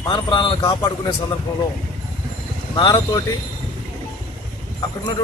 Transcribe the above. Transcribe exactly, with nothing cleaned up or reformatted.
మాన ప్రాణాలు కాపాడుకునే సందర్భంలో నారతోటి అక్కడ.